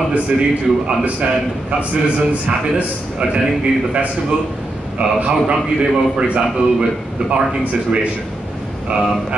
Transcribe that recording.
The city to understand citizens' happiness attending the festival, how grumpy they were, for example, with the parking situation.